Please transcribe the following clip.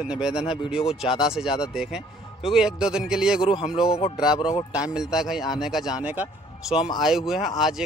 निवेदन है वीडियो को ज़्यादा से ज़्यादा देखें, क्योंकि एक दो दिन के लिए गुरु हम लोगों को ड्राइवरों को टाइम मिलता है कहीं आने का जाने का। सो हम आए हुए हैं आज।